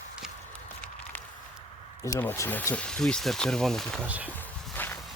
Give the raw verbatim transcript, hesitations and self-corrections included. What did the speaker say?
I zobaczymy, co Twister czerwony pokaże.